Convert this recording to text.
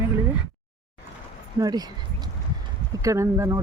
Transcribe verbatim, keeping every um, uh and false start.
ನೋಡಿ, ಈ ಕಡೆಯಿಂದ.